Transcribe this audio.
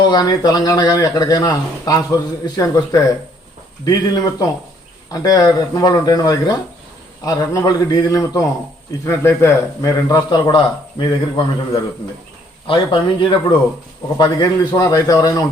కానీ తెలంగాణ కానీ ఎక్కడికైనా ట్రాన్స్పోర్ట్ విషయానికి వస్తే డీజిల్ నిమిత్తం అంటే రిటర్న్ బళ్ళు ఉంటాయండి మా దగ్గర. ఆ రిటర్న్ బళ్ళకి డీజిల్ నిమిత్తం ఇచ్చినట్లయితే మీ రెండు రాష్ట్రాలు కూడా మీ దగ్గరికి పంపించడం జరుగుతుంది. అలాగే పంపించేటప్పుడు ఒక 10 గేదెలు తీసుకున్న రైతు ఎవరైనా.